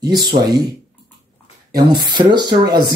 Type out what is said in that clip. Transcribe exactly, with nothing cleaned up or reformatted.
Isso aí é um thruster.